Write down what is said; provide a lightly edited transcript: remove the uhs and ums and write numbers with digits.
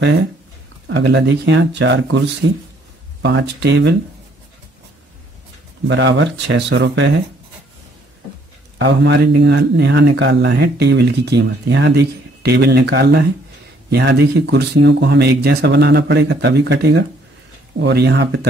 है। अगला देखिए यहाँ 4 कुर्सी 5 टेबल बराबर 600 रुपये है। अब हमारे यहाँ निकालना है टेबल की कीमत। यहाँ देखिए टेबल निकालना है। यहाँ देखिए कुर्सियों को हमें एक जैसा बनाना पड़ेगा तभी कटेगा, और यहाँ पे।